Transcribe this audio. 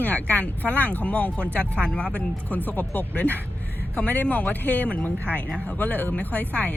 อ่ะการฝรั่งเขามองคนจัดฟันว่าเป็นคนสกปรกด้วยนะ เขาไม่ได้มองว่าเท่เหมือนเมืองไทยนะเขาก็เลยเออไม่ค่อยใส่